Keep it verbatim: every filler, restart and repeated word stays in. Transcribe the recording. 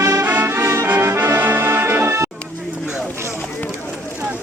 (no speech)